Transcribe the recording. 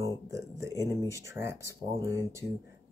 the enemy's traps, falling into